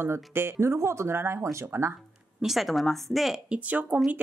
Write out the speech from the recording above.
塗って、塗る方と塗らない方にしようかな。にしたいと思います。で、一応こう見て。